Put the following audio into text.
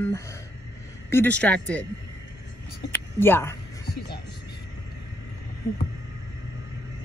Be distracted. Yeah. She's.